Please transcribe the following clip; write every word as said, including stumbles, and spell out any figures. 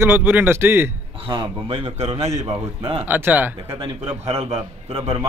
Bhojpuri industry. हाँ, बम्बई में corona जी बहुत ना। अच्छा। देखा तानी पूरा भरल बा, पूरा बर्मा।